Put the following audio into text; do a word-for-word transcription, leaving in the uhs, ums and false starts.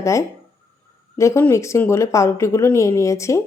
দেখুন, মিক্সিং বলে পাউরুটিগুলো নিয়ে নিয়েছি।